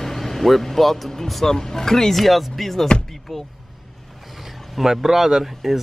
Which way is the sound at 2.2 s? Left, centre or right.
Centre.